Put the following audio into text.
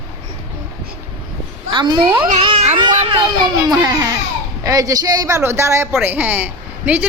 আম্মু আম্মু আম্মু আম্মু আম্মু, হ্যাঁ হ্যাঁ, এই যে সেই ভালো দাঁড়ায় পড়ে, হ্যাঁ নিচে।